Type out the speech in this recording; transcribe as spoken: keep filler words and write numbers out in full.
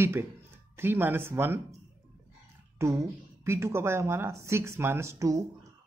पे three minus one two P two कब आया हमारा six minus two.